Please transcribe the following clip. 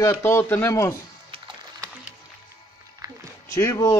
Todo tenemos. Chivo.